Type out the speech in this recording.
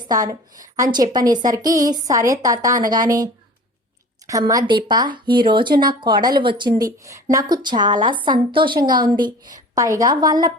అని చెప్పనేసరికి సరే తాత అనగానే, అమ్మ దీప, ఈరోజు నా కోడలు వచ్చింది, నాకు చాలా సంతోషంగా ఉంది. పైగా వాళ్ళ